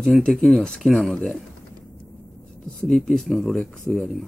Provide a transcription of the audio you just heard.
個人的には好きなので、ちょっと3ピースのロレックスをやります。